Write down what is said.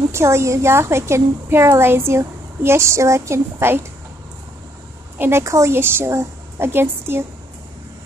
Kill you. Yahweh can paralyze you. Yeshua can fight. And I call Yeshua against you.